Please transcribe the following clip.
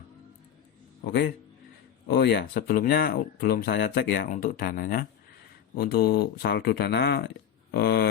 Oke. Oh ya, sebelumnya belum saya cek ya untuk dananya. Untuk saldo dana.